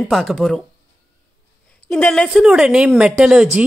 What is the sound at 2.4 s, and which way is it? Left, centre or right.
A woman's voice, centre.